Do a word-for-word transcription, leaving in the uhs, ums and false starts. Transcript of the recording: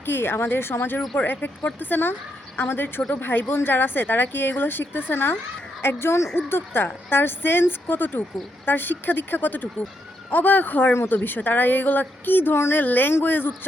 কি আমাদের সমাজের উপর এফেক্ট করতেছে না? আমাদের ছোট ভাই বোন যারা আছে তারা কি এগুলো শিখতেছে না? একজন উদ্যোক্তা, তার সেন্স কতটুকু, তার শিক্ষা দীক্ষা কতটুকু, অবাক হওয়ার মতো বিষয়। তারা এগুলা কি ধরনের ল্যাঙ্গুয়েজ।